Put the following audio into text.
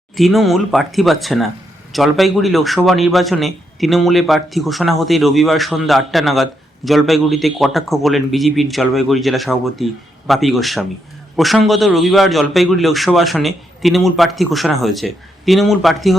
তৃণমূল প্রার্থী পাচ্ছে না। জলপাইগুড়ি লোকসভা নির্বাচনে তৃণমূলের প্রার্থী ঘোষণা হতেই রবিবার সন্ধ্যা 8টা নাগাদ জলপাইগুড়িতে কটাক্ষ করলেন বিজেপির জলপাইগুড়ি জেলা সভাপতি বাপি গোস্বামী। প্রসঙ্গত, রবিবার জলপাইগুড়ি লোকসভা আসনে তৃণমূল প্রার্থী ঘোষণা হয়েছে। তৃণমূল প্রার্থী।